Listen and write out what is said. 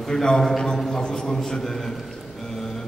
Lucrările au fost conduse de